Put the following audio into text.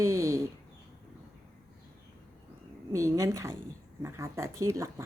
มีเงื่อนไขนะคะ แต่ที่หลัก